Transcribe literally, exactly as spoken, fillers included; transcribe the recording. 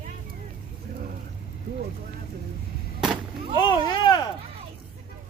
Cool glasses. Oh yeah!